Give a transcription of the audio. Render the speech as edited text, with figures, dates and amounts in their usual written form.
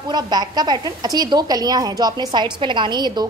पूरा बैक का पैटर्न। अच्छा, ये दो कलियां हैं जो आपने साइड्स पे लगानी है, ये दो।